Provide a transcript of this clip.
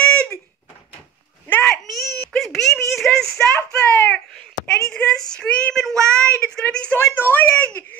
Not me, because BB's gonna suffer, and he's gonna scream and whine. It's gonna be so annoying.